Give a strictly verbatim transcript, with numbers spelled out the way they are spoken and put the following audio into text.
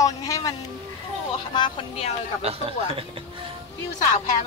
ให้มันมาคนเดียว กับรถตู้อะ พี่อุตส่าห์แพน